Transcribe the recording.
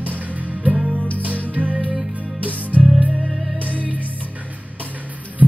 Born to make mistakes.